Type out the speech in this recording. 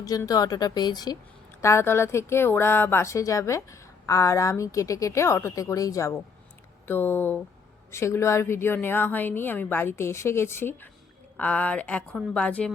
পর্যন্ত অটোটা পেয়েছি। তারাতলা থেকে ওরা বাসে যাবে আর আমি কেটে কেটে অটোতে করেই যাব। তো সেগুলো আর ভিডিও নেওয়া হয়নি, আমি বাড়িতে এসে গেছি। আর এখন বাজে।